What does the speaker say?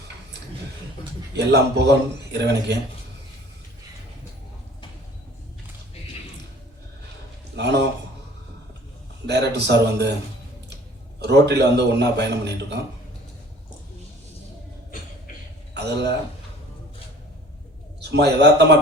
எல்லாம் புகழும் இறைவனுக்கே. நானும் டைரக்டர் சார் வந்து ரோட்டரியில் வந்து ஒன்றா பயணம் பண்ணிகிட்ருக்கோம். அதில் சும்மா யதார்த்தமாக.